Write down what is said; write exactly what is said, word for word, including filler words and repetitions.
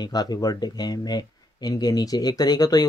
काफ़ी वर्ड दिखे हैं मैं इनके नीचे। एक तरीका तो ये।